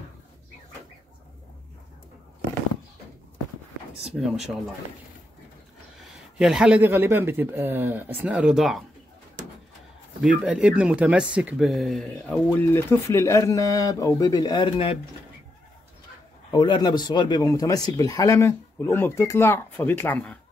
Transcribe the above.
بسم الله ما شاء الله عليك. هي الحالة دي غالبا بتبقى أثناء الرضاعة، بيبقى الابن متمسك أو الطفل الأرنب أو بيبي الأرنب أو الأرنب الصغير بيبقى متمسك بالحلمة، والأم بتطلع فبيطلع معاها.